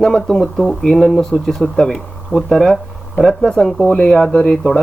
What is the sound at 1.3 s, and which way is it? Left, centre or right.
Speech, centre.